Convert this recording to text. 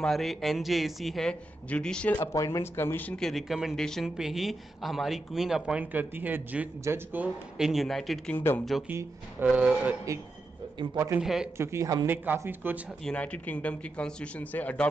हमारे NJAC है, judicial appointments commission के रिकमेंडेशन पे ही हमारी क्वीन अपॉइंट करती है जज को in United kingdom, जो कि एक इम्पॉर्टेंट है क्योंकि हमने काफ़ी कुछ यूनाइटेड किंगडम के कॉन्स्टिट्यूशन से अडॉप्ट।